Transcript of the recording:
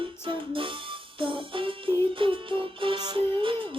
Тягнуть. До обіду покосили.